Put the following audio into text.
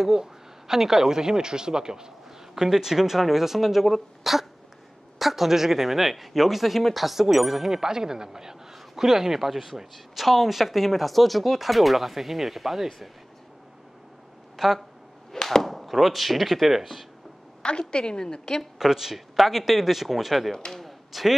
빼고 하니까 여기서 힘을 줄 수밖에 없어. 근데 지금처럼 여기서 순간적으로 탁! 탁 던져주게 되면은 여기서 힘을 다 쓰고 여기서 힘이 빠지게 된단 말이야. 그래야 힘이 빠질 수가 있지. 처음 시작 때 힘을 다 써주고 top에 올라갔을 때 힘이 이렇게 빠져 있어야 돼. 탁, 탁. 그렇지. 이렇게 때려야지. 따귀 때리는 느낌? 그렇지. 따귀 때리듯이 공을 쳐야 돼요. 제일